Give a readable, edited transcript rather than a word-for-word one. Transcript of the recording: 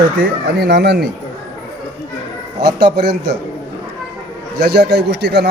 होते आणि नानांनी आत्तापर्यंत ज्या ज्या काही गोष्टी का.